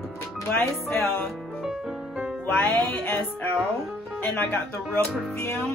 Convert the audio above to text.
YSL, and I got the Real Perfume.